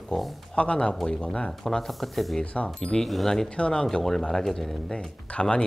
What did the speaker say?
화가 나 보이거나 코나 턱끝에 비해서 입이 유난히 튀어나온 경우를 말하게 되는데, 가만히